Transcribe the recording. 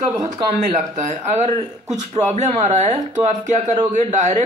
का बहुत काम में लगता है। अगर कुछ प्रॉब्लम आ रहा है तो आप क्या करोगे, डायरेक्ट।